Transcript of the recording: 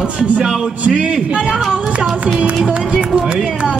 小琪。大家好，我是小琪，昨天见过面了。